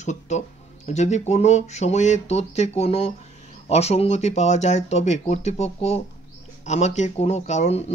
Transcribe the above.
সত্য। যদি কোনো সময়ে তথ্যে কোনো অসঙ্গতি পাওয়া যায়, তবে কর্তৃপক্ষ আমাকে কোনো কারণ।